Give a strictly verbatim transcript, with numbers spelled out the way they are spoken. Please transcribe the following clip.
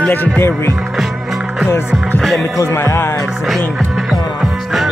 Legendary. Cause just let me close my eyes and think. Uh, just let me